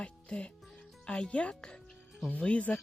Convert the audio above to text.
А як ви.